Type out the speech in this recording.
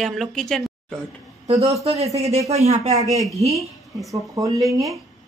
हम लोग किचन। तो दोस्तों जैसे कि देखो यहाँ पे आ गया घी, इसको खोल लेंगे।